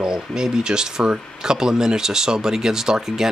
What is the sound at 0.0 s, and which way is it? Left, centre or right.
Speech, centre.